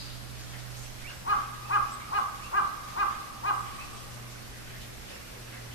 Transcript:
(no speech)